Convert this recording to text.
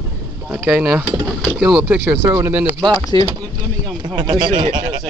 Okay, now get a little picture of throwing them in this box here. Let me Let's see here.